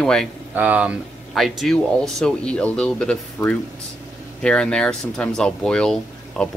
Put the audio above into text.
Anyway, I do also eat a little bit of fruit here and there. Sometimes I'll boil